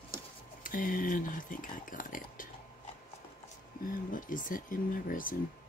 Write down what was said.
And I think I got it. And what is that in my resin?